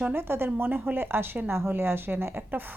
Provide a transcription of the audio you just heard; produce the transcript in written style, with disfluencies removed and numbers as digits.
তাদের মনে হলে আসে, না হলে আসে না। একটা।